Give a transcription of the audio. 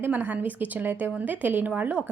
మన హన్వీస్ కిచెన్లో అయితే ఉంది. తెలియని వాళ్ళు ఒక